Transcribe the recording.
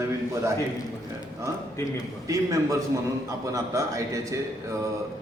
नवीन पद आहे. Team member. Team members म्हणून आपण आता ITIचे.